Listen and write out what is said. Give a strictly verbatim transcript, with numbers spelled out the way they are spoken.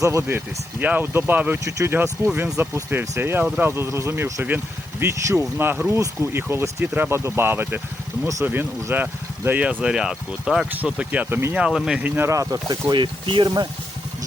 Заводитись. Я додав чуть-чуть газку, він запустився. Я одразу зрозумів, що він відчув нагрузку і холості треба додати, тому що він вже дає зарядку. Так що таке, то міняли ми генератор такої фірми.